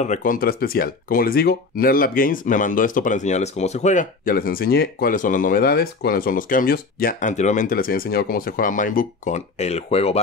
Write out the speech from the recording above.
Recontra especial. Como les digo, Nerdlab Games me mandó esto para enseñarles cómo se juega. Ya les enseñé cuáles son las novedades, cuáles son los cambios. Ya anteriormente les he enseñado cómo se juega Mindbook con el juego.